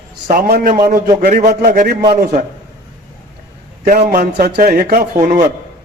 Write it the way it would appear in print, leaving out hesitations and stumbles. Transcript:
सामान्य माणूस, जो गरीबातला गरीब माणूस आहे, त्या माणसाच्या एका फोनवर.